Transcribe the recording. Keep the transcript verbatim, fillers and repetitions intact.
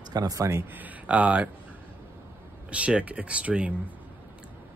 It's kind of funny. Uh, Schick Extreme.